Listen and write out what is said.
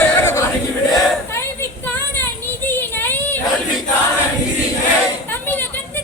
கல்விக்கான நிதியினை தமிழகத்து.